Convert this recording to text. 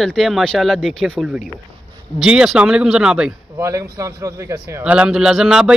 चलते हैं माशाअल्लाह, देखिए फुल वीडियो। जी अस्सलाम वालेकुम जनाब भाई। वालेकुम सलाम सरोज भाई, कैसे हैं आप? अल्हम्दुलिल्लाह। जनाब भाई।